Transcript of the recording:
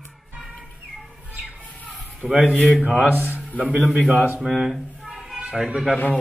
तो गाइस ये घास, लंबी लंबी घास मैं साइड पे कर रहा हूँ।